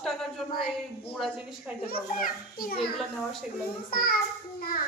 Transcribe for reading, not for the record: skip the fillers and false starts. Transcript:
টাকার জন্য এই বুড়া জিনিস খাইতে পারবো না, যেগুলো নেওয়ার সেগুলো নিছি।